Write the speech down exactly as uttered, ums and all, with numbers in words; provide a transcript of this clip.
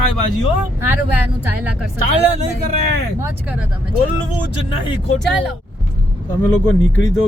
બાજી હો. હારું ભાઈ, આનું ચાલ્યા કરશો. ચાલે નહીં કરે. મોજ કરો તમે. બોલવું જ નહીં ખોટું. ચાલો. તમે લોકો નીકળી તો.